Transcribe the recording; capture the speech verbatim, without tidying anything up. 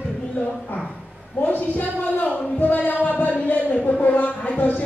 Tèmi lọ. Mò ń ṣiṣẹ́ fọ́lọ́run ní tó bá yá wá bá mi lẹ́nu ẹ̀, gbogbo wa àjọṣe.